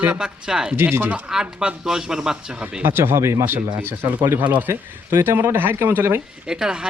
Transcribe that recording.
পাক চায়। জি। এখনো 8 বার 10 বার বাচ্চা হবে। বাচ্চা হবে মাশাআল্লাহ। আচ্ছা, তাহলে কোয়ালিটি ভালো আছে। তো এটা মোটামুটি হাইট কেমন চলে ভাই? এটার?